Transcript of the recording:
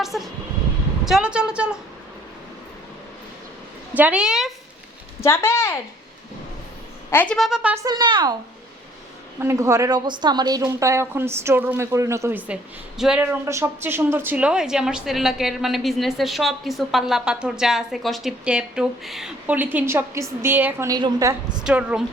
Parcel, চলো চলো চলো। জারিফ, যাবেন? এই যে বাবা, পার্সেল নাও। মানে ঘরের অবস্থা, আমার এই রুমটা এখন স্টোর রুমে পরিণত হয়েছে। জুয়েলের রুমটা সবচেয়ে সুন্দর ছিল। এই যে আমার সেরেলাকের মানে বিজনেসের সব কিছু, পাল্লা পাথর যা আছে, কস্টিপ টেপ টুপ পলিথিন সব কিছু দিয়ে এখন এই রুমটা স্টোর রুম।